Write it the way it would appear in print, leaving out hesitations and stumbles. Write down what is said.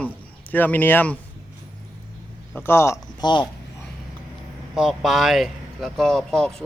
เชื่อมมิเนียม แล้วก็พอก ปลายแล้วก็พอก